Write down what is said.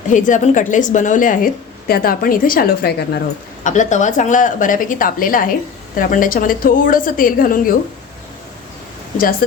हे जे आपण कटलेट्स बनवले आहेत ते आता आपण इथे शॅलो फ्राय करणार आहोत. आपला तवा चांगला बऱ्यापैकी तापलेला आहे, तर आपण त्याच्यामध्ये थोडंसं तेल घालून घेऊ. जास्त.